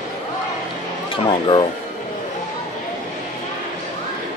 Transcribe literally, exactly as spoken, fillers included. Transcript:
Come on, girl.